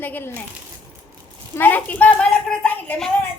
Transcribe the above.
गेलं नाही म्हणा की. मला कडे सांगितलंय, मला नाही.